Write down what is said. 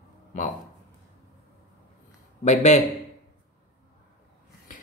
1. Bài B.